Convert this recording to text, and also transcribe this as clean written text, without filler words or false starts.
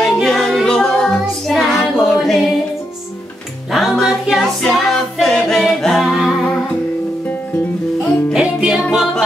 Sueñan los dragones, la magia se hace verdad. El tiempo.